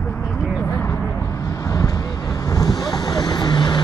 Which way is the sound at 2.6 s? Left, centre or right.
Left.